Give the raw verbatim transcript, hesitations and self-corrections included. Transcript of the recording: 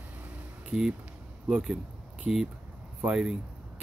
Keep looking. Keep fighting.